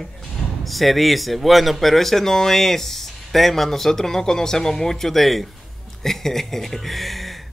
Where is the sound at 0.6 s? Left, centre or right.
Centre.